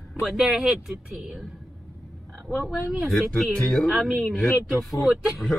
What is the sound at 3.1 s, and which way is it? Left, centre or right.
Speech, centre.